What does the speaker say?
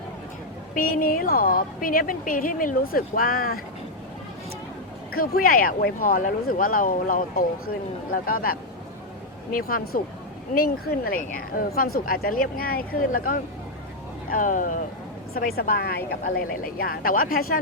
ปีนี้เหรอ ปีนี้เป็นปีที่มินรู้สึกว่า คือผู้ใหญ่อะอวยพรแล้วรู้สึกว่าเราโตขึ้น แล้วก็แบบ มีความสุขนิ่งขึ้นอะไรอย่างเงี้ยเออความสุขอาจจะเรียบง่ายขึ้น แล้วก็ เออสบายๆกับอะไรหลาย ๆ อย่าง แต่ว่า passion